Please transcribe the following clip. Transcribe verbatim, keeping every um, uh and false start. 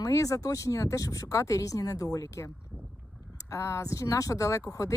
Ми заточені на те, щоб шукати різні недоліки. А, нащо далеко ходити?